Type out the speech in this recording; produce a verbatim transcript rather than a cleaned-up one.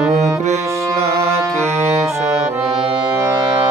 Krishna Keshava.